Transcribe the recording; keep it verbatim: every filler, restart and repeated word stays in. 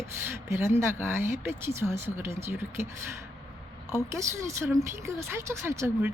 베란다가 햇볕이 좋아서 그런지 이렇게 어, 깨순이처럼 핑크가 살짝살짝 물.